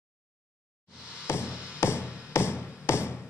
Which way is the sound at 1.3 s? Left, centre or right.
Left.